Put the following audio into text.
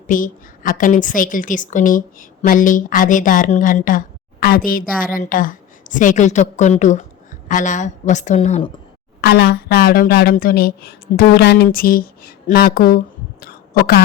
అక్కడి నుంచి సైకిల్ తీసుకుని మళ్ళీ అదే దారంట సైకిల్ తొక్కుంటూ అలా వస్తున్నాను. అలా రావడంతోనే దూరం నుంచి నాకు ఒక.